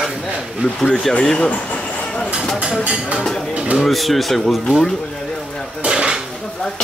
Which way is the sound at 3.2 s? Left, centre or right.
Centre.